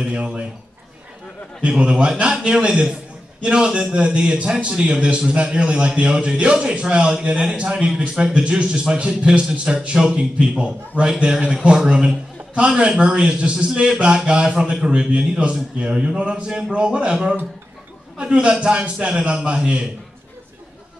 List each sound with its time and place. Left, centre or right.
0.0 s a man's voice: centre
1.6 s a man's voice: centre
9.8 s a man's voice: centre
10.1 s a man's voice: right
12.5 s a man's voice: right